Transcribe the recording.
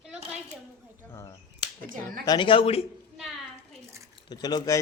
ચલો ગાઈસ, જમવું ખાઈ તો. હા, તો ચલો. તાની ખાવું ગુડી? ના, ખાઈ. તો ચલો ગાઈસ.